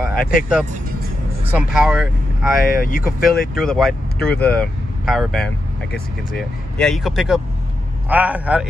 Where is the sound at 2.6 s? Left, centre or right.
Left.